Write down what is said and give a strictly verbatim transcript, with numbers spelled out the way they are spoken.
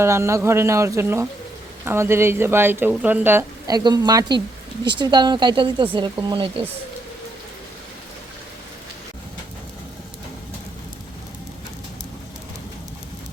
রান্নাঘরে নেওয়ার জন্য। আমাদের এই যে বাড়িটা, উঠানটা একদম মাটি বৃষ্টির কারণে কাইটা দিতেছে এরকম মনে হইতেছে।